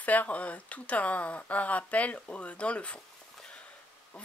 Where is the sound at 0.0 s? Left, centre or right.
Left.